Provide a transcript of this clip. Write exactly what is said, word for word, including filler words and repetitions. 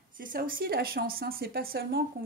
C'est ça aussi la chance, hein. C'est pas seulement qu'on